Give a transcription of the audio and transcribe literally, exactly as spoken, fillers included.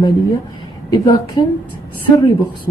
إذا كنت سري بخصوص.